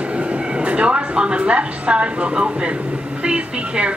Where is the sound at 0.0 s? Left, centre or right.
Right.